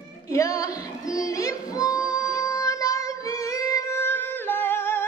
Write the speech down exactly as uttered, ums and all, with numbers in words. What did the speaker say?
يحلفون بالله.